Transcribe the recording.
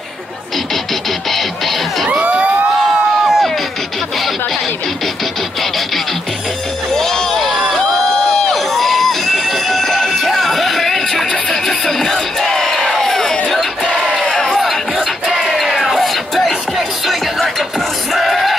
他能不能不要看那边？